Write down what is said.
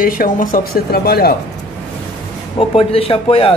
Deixa uma só para você trabalhar, ó. Ou pode deixar apoiado.